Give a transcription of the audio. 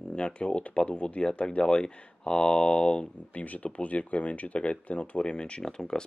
Nejakého odpadu vody a tak ďalej. A tým, že to puzdierko je menšie, tak aj ten otvor je menší na tom.